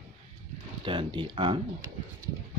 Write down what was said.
Dan di A.